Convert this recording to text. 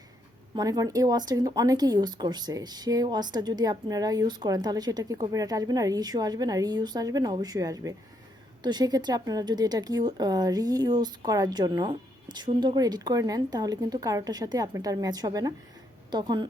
মনে করেন এই ওয়াচটা কিন্তু অনেকেই ইউজ করছে, সেই ওয়াচটা যদি আপনারা ইউজ করেন তাহলে সেটা কি কপিরাইট আসবে না, রিইস্যু আসবে না, রিইউজ আসবে না? অবশ্যই আসবে। তো সেক্ষেত্রে আপনারা যদি এটা কি রিইউজ করার জন্য সুন্দর করে এডিট করে নেন তাহলে কিন্তু কারোটার সাথে আপনারটার ম্যাচ হবে না, তখন।